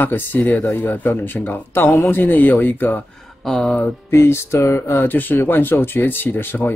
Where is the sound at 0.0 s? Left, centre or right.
Left.